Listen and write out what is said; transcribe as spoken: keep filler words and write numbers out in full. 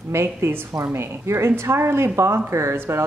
Make these for me. You're entirely bonkers, but I'll